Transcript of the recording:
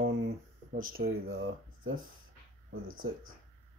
What's today, the 5th or the 6th?